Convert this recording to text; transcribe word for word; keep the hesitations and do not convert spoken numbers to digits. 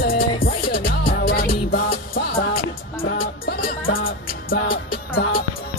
Now I me bop, bop, bop, bop, bop, bop, bop.